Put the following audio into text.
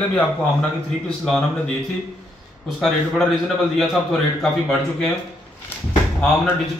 भी आपको आमना की 3 पीस लॉन हमने दी थी, उसका रेट बड़ा रीजनेबल दिया था, अब तो रेट काफ़ी बढ़ चुके हैं। आमना डिजिटल।